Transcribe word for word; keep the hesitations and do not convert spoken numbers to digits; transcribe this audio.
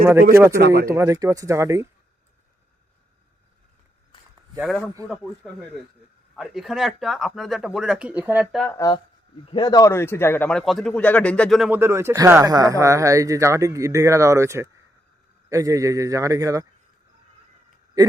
তোমরা দেখতে পাচ্ছ, তোমরা দেখতে পাচ্ছ জায়গাটি, জায়গাটা এখন পুরোটা পরিষ্কার হয়ে রয়েছে। আর এখানে একটা আপনাদের একটা বলে রাখি, এখানে একটা ঘেরা দেওয়া রয়েছে জায়গাটা, মানে কতটুকু জায়গা ডেঞ্জার জোনের মধ্যে রয়েছে। হ্যাঁ হ্যাঁ হ্যাঁ হ্যাঁ এই যে জায়গাটি ঘেরা দেওয়া রয়েছে, এই যে এই যে এই যে জায়গাটি ঘেরা দেওয়া।